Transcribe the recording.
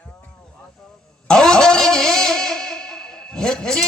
ಅವರಿಗೆ ಹೆಚ್ಚಿ.